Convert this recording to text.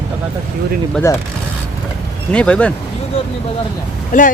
ટકાટક શિવરીની બજાર નહીં ભાઈબંધ? એટલે.